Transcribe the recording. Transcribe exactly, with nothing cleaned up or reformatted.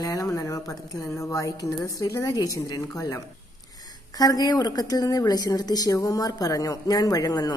മലയാള മനോരമ പത്രത്തിൽ നിന്ന് വായിക്കുന്നത് ശ്രീലത ജയചന്ദ്രൻ, കൊല്ലം. ഖർഗെയെ ഉറക്കത്തിൽ നിന്ന് വിളിച്ചുണർത്തി ശിവകുമാർ പറഞ്ഞു, ഞാൻ വഴങ്ങുന്നു.